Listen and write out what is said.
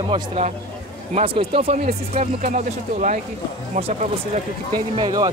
Mostrar mais coisas. Então, família, se inscreve no canal, deixa o teu like, mostrar pra vocês aqui o que tem de melhor.